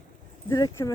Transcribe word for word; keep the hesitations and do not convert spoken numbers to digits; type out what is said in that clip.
Direkt küme.